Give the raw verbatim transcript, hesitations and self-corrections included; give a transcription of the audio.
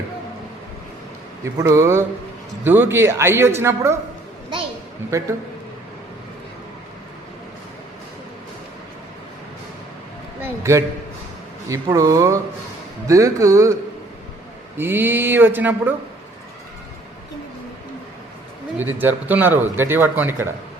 ఇప్పుడు దూకి ఐ వచ్చినప్పుడు? పెట్టు. గుడ్. ఇప్పుడు దూకు ఈ వచ్చినప్పుడు? ఇది జరుపుతున్నారు, గట్టి పట్టుకోండి ఇక్కడ.